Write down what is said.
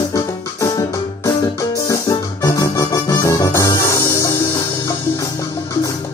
(no speech)